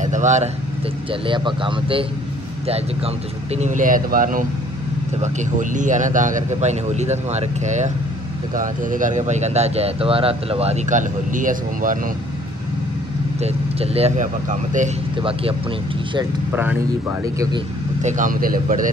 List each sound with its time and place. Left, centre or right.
0.0 s vehicle: right
1.2 s speech: centre
13.4 s speech: centre
16.2 s speech: centre
18.0 s speech: right